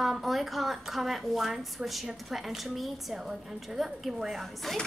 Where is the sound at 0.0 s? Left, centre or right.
Centre.